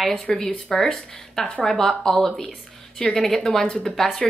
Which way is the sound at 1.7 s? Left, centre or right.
Left.